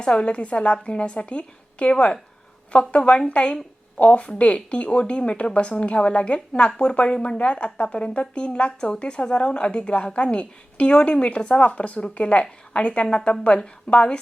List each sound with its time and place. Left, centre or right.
0.0 s a woman's voice: left